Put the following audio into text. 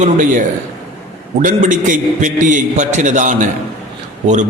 தேவனுடைய உடன்படிக்கை பெட்டியை பற்றினதான ஒரு.